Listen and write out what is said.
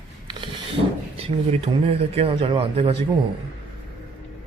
친구들이 동면에서 깨어난 지 얼마 안 돼가지고.